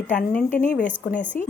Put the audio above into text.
వీటన్నింటినీ వేసుకునేసి.